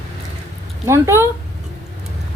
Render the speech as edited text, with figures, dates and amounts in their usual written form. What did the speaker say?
Montu.